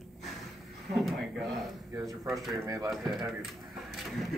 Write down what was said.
Oh my god. You guys are frustrating me last day I have you.